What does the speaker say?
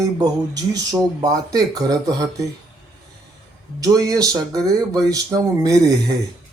બહુજી સો બાતે કરત હતે, જો યે સગરે વૈષ્ણવ મેરે હૈ.